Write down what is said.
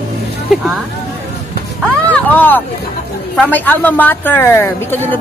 Ah? Ah, oh. From my alma mater, Bicol.